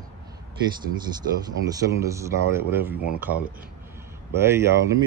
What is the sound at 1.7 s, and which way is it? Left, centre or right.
Speech, centre.